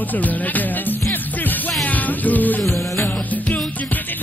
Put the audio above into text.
You really care? Everywhere. Do you really love me? Do you really?